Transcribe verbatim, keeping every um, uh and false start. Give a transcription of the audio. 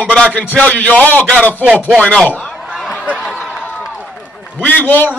But I can tell you, you all got a four point oh. We won't.